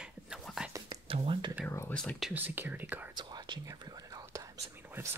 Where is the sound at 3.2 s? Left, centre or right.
Right.